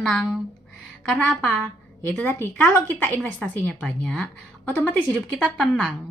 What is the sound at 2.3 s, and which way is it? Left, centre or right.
Speech, left.